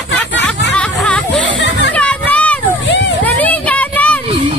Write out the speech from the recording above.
Kanan! Dali, kanan!